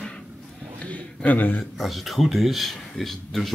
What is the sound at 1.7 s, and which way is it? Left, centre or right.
Speech, centre.